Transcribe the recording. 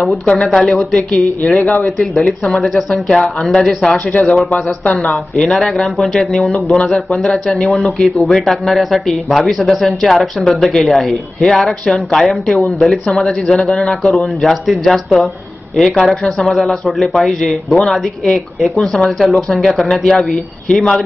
नमूद करण्यात आले होते की येळेगाव येथील दलित समाजाच्या संख्या अंदाजे 600च्या जवळपास असताना येणाऱ्या ग्रामपंचायत निवडणूक 2015च्या निवडणुकीत उभे टाकणाऱ्यासाठी भावी सदस्यांचे आरक्षण रद्द केले आहे. हे आरक्षण कायम ठेवून दलित समाजाची जनगणना करून जास्तीत जास्त एक आरक्षण समाजाला सोडले पाहिजे. 2+1 एकूण समाजाच्या लोकसंख्या करण्यात यावी ही मागणी.